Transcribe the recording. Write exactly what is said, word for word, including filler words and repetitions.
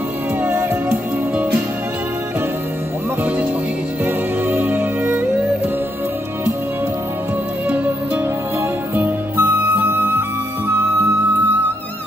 엄마 끝에 저기 계시네요.